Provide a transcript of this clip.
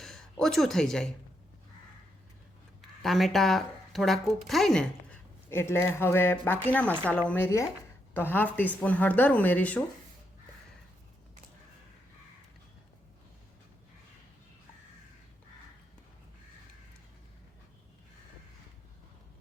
ઓછું થઈ જાય. ટામેટાં થોડા કૂક થાય ને એટલે હવે બાકીના મસાલા ઉમેરીએ. તો હાફ ટીસ્પૂન હળદર ઉમેરીશું.